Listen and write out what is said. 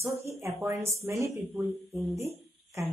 So he appoints many people in the country.